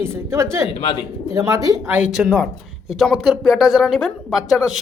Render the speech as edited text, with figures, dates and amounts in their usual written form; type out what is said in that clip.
দেখতে পাচ্ছেন? এটা মাদি। এটা মাদি আর হচ্ছে নর। এই চমৎকার পেয়ারটা যারা নেবেন বাচ্চাটা।